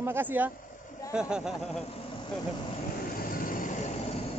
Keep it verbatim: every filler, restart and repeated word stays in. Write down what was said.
Terima kasih ya.